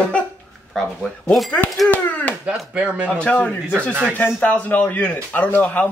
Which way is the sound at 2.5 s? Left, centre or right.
Centre.